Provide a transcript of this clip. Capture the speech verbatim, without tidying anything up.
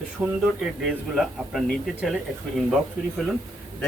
সুন্দর এই ড্রেসগুলো আপনার নিতে চাইলে একটু ইনবক্স করে ফেলুন।